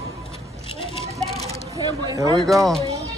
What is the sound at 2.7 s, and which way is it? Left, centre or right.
Music, centre.